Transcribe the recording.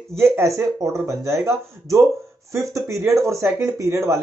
ये ऐसे ऑर्डर बन जाएगा जो फिफ्थ पीरियड और सेकंड पीरियड वाले।